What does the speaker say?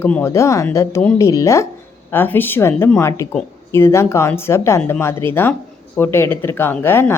போது அந்த தூண்டிலில் ஃபிஷ் வந்து மாட்டிக்கும். இதுதான் கான்செப்ட். அந்த மாதிரி தான் போட்டு எடுத்திருக்காங்க.